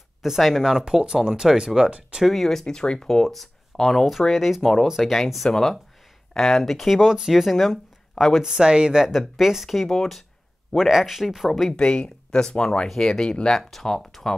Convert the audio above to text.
The same amount of ports on them too. So we've got two USB 3 ports on all three of these models, again similar. And the keyboards, using them, I would say that the best keyboard would actually probably be this one right here, the Laptop